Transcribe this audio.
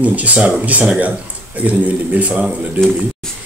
Ñun ci Saloum, ci Sénégal, gis nañu indi 1000 francs wala 2000.